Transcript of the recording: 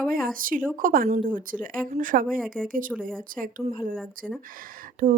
সবাই আসছিল, খুব আনন্দ হচ্ছিলো। এখন সবাই একে একে চলে যাচ্ছে, একদম ভালো লাগছে না। তো।